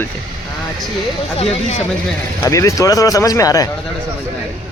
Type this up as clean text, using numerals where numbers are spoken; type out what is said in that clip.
हाँ, अच्छी है. अभी अभी समझ में आ रहा है. अभी अभी थोड़ा थोड़ा समझ में आ रहा है. थोड़ा थोड़ा समझ में आ रहा है.